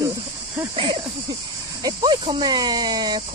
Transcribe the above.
E poi come